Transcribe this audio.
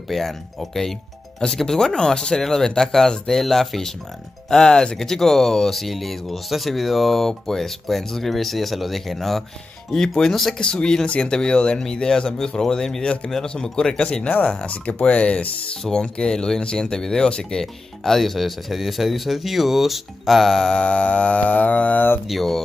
Pean, ok. Así que pues bueno, esas serían las ventajas de la Fishman. Así que chicos, si les gustó este video, pues pueden suscribirse, ya se los dije, ¿no? Y pues no sé qué subir en el siguiente video, denme ideas, amigos, por favor, denme ideas, que no se me ocurre casi nada. Así que pues, supongo que lo doy en el siguiente video, así que adiós, adiós, adiós, adiós, adiós, adiós.